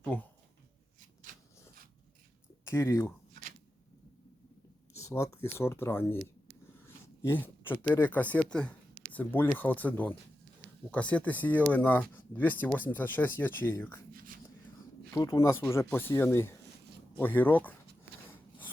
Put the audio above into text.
Кирил. Сладкий сорт ранній. І 4 касети цибулі Халцедон. У касети сіяли на 286 ячейок. Тут у нас вже посіяний огірок.